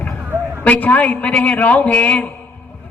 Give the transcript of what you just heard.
ไม่ใช่ไม่ได้ให้ร้องเพลง